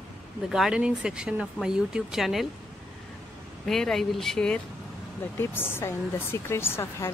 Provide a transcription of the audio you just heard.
The gardening section of my YouTube channel, where I will share the tips and the secrets of having.